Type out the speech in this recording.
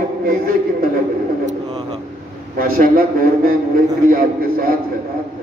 पिज़्ज़े की तलब है। माशाअल्लाह गवर्नमेंट बेकरी आपके साथ है।